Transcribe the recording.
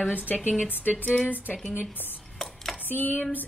I was checking its stitches, checking its seams.